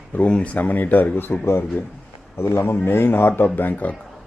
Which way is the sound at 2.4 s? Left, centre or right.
Left.